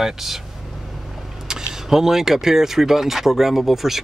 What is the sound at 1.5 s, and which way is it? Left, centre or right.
Speech, centre.